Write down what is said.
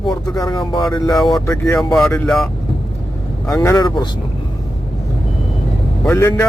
പുറത്തേക്ക് ഇറങ്ങാൻ പാടില്ല, ഓവർടേക്ക് ചെയ്യാൻ പാടില്ല, അങ്ങനെ ഒരു പ്രശ്നം. വലിയ.